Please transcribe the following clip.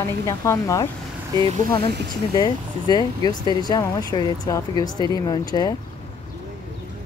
Yine han var. Bu hanın içini de size göstereceğim ama şöyle etrafı göstereyim önce.